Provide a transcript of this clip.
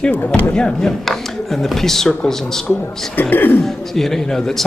You, yeah. And the peace circles in schools. And, you know that.